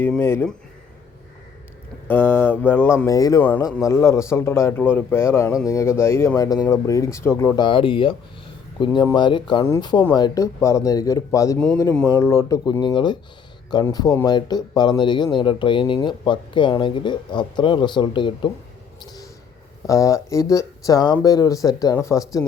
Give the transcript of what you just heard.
ഫീമെയിലും വെള്ള മെയിലുമാണ്. നല്ല റിസൾട്ടഡ് ആയിട്ടുള്ള ഒരു പെയറാണ്. നിങ്ങൾക്ക് ധൈര്യമായിട്ട് നിങ്ങളുടെ ബ്രീഡിംഗ് സ്റ്റോക്കിലോട്ട് ആഡ് ചെയ്യുക. കുഞ്ഞന്മാർ കൺഫേമായിട്ട് പറന്നിരിക്കും. ഒരു 13-ന് മുകളിലോട്ട് കുഞ്ഞുങ്ങൾ കൺഫേമായിട്ട് പറന്നിരിക്കും. നിങ്ങളുടെ ട്രെയിനിങ് പക്കയാണെങ്കിൽ അത്രയും റിസൾട്ട് കിട്ടും. ഇത് ചാമ്പയിലൊരു സെറ്റാണ്. ഫസ്റ്റ്.